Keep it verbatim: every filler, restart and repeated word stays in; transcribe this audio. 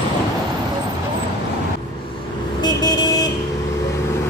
(no speech)